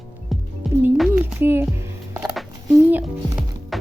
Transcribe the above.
Лінійки. І.